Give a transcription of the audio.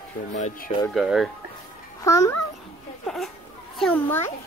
Too much sugar. How much? So much?